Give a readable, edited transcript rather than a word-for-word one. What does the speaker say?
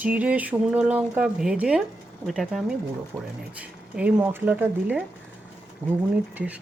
জিরে, শুকনো লঙ্কা ভেজে এটাকে আমি গুঁড়ো করে নিয়েছি। এই মশলাটা দিলে ঘুগনির টেস্ট।